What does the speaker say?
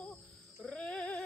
Re.